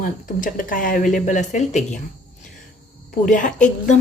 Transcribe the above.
तुमच्याकडे काय अवेलेबल असेल ते घ्या. पुऱ्या एकदम.